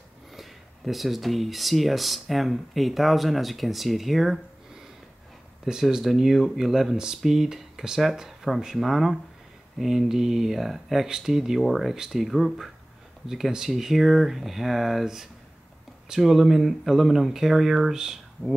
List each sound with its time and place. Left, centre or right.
0.4 s speech: centre
5.7 s speech: centre